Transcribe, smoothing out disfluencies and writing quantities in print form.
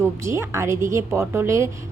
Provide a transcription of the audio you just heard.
সবজি। আর এদিকে পটলের।